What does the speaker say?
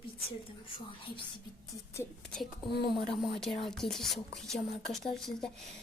Bitirdim. Şu an hepsi bitti. Tek 10 numara macera gelirse okuyacağım arkadaşlar. Siz de.